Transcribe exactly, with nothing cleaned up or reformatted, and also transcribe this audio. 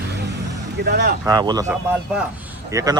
ठीक आहे दादा. हा, बोला सर. माल पा. एका.